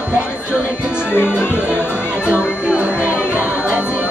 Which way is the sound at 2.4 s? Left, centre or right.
Right.